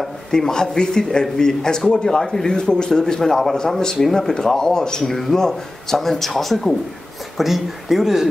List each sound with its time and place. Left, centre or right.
0.5 s a man's voice: centre
5.0 s speech: centre